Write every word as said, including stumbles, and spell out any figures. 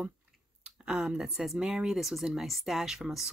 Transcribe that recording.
Um, that says Mary. This was in my stash from a